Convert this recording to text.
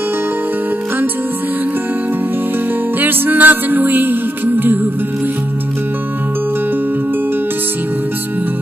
Until then, there's nothing we can do but wait to see once more.